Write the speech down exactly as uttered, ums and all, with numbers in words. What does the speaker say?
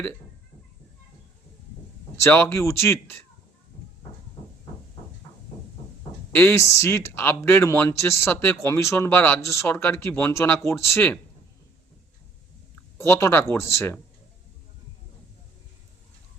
যাওয়া কি উচিত? এই সিট আপডেট মঞ্চের সাথে কমিশন বা রাজ্য সরকার কি বঞ্চনা করছে? কতটা করছে?